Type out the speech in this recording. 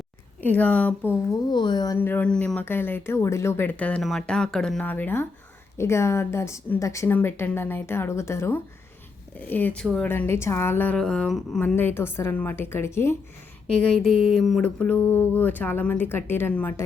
ఇక పువ్వు రెండు నిమ్మకాయలు అయితే ఒడిలో పెడుతుంది అనమాట అక్కడ ఉన్న ఆవిడ. ఇక దక్షిణం పెట్టండి అని అయితే అడుగుతారు. చూడండి చాలా మంది అయితే వస్తారనమాట ఇక్కడికి. ఇక ఇది ముడుపులు చాలామంది కట్టిరనమాట.